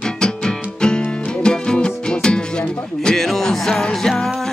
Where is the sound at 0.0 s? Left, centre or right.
Centre.